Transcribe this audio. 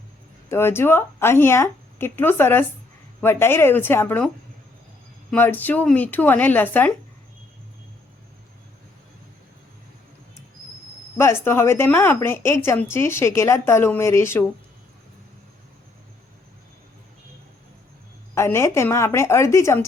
તો જુઓ, અહીંયા કેટલું સરસ વટાઈ રહ્યું છે આપણું મરચું, મીઠું અને લસણ. બસ, તો હવે તેમાં આપણે 1 ચમચી શેકેલા તલ ઉમેરીશું અને તેમાં આપણે અડધી ચમચી.